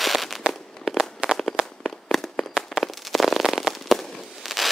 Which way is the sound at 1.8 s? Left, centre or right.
Centre.